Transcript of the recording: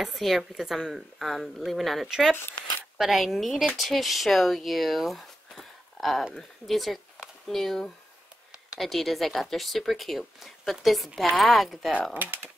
Here because I'm leaving on a trip, but I needed to show you, these are new Adidas I got. They're super cute. But this bag though,